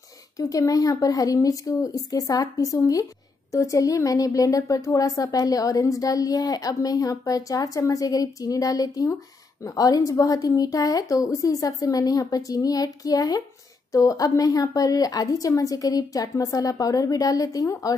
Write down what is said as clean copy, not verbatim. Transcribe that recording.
क्योंकि मैं यहाँ पर हरी मिर्च को इसके साथ पीसूंगी। तो चलिए मैंने ब्लेंडर पर थोड़ा सा पहले ऑरेंज डाल लिया है। अब मैं यहाँ पर 4 चम्मच के करीब चीनी डाल लेती हूँ। ऑरेंज बहुत ही मीठा है तो उसी हिसाब से मैंने यहाँ पर चीनी ऐड किया है। तो अब मैं यहाँ पर आधी चम्मच के करीब चाट मसाला पाउडर भी डाल लेती हूँ और